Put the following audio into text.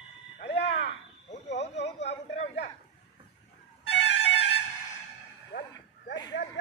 କାଳିଆ, ହଉଛୁ ହଉଛୁ ହଉଛୁ, ଆଉ ଗୋଟେ ରାଉଣ୍ଡ ଯା। ଚାଲ ଚାଲ ଚାଲ।